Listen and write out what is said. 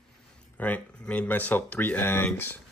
All right, made myself 3 eggs.